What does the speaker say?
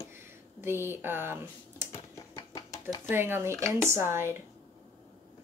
The thing on the inside.